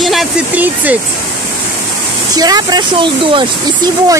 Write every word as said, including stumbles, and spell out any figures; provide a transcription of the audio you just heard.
одиннадцать тридцать. Вчера прошел дождь и сегодня.